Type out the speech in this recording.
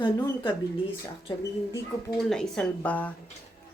Ganun kabilis. Actually, hindi ko po naisalba.